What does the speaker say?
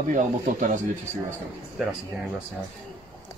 Alebo to teraz idete si ujasňovať? Teraz ideme ujasňovať.